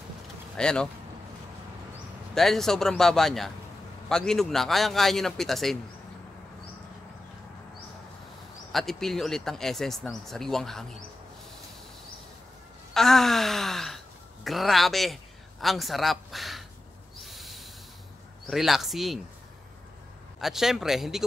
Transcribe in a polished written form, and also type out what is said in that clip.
Ayan oh. Dahil sa sobrang baba niya, pag hinog na, kayang-kaya nyo nang pitasin. At ipil nyo ulit ang essence ng sariwang hangin. Ah! Grabe! Ang sarap! Relaxing. At syempre, hindi ko